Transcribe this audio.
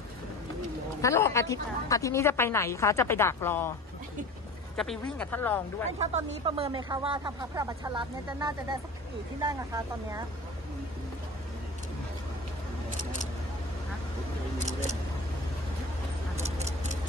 ท่านรองอาทิตย์นี้จะไปไหนคะ จะไปดักรอ จะไปวิ่งกับท่านรองด้วย ท่านคะตอนนี้ประเมินไหมคะว่าทางพรรคพลังประชารัฐเนี่ยจะน่าจะได้สักกี่ที่นั่งนะคะตอนนี้